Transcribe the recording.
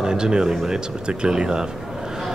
Engineering, right? So which they clearly have.